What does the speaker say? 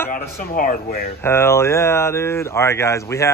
Got us some hardware. Hell yeah, dude. All right, guys, we have.